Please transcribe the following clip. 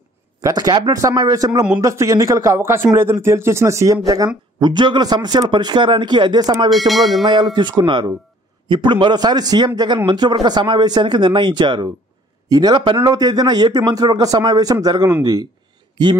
గత కేబినెట్ సమావేశంలో ముందస్తు ఎన్నికలకు అవకాశం లేదని తేల్చేసిన సీఎం జగన్ ఉద్యోగుల సమస్యల పరిష్కారానికి అదే సమావేశంలో నిర్ణయాలు తీసుకున్నారు. ఇప్పుడు మరోసారి సీఎం జగన్ మంత్రివర్గ సమావేశానికి నిర్ణయించారు. ఈ నెల 12వ తేదీన ఏపీ మంత్రివర్గ సమావేశం జరగనుంది. ఈ